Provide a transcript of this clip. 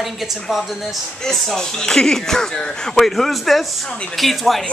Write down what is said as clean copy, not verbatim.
Gets involved in this, it's over. Keith. Wait, who's this? I don't even Keith Whiting.